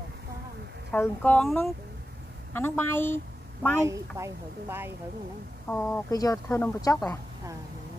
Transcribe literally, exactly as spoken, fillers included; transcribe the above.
ឈើកងហ្នឹងអាហ្នឹងបាយបាយ បាយរឹងបាយរឹងហ្នឹង អូគេយកធ្វើនំបញ្ចុកហ៎? អា។